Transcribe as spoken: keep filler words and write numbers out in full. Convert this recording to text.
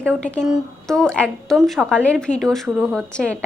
উঠে কিন্তু একদম সকালের ভিডিও শুরু হচ্ছে এটা।